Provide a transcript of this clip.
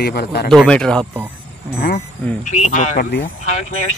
ये बता रहा 2 मीटर हब है ना, अपलोड कर दिया।